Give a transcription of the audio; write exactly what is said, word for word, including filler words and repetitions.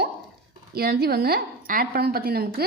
இதை வந்து இவங்க ஆட் பண்ணும்போது பார்த்தீங்கன்னா நமக்கு.